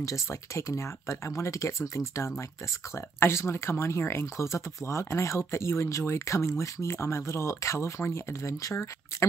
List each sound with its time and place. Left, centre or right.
0.0 s speech: left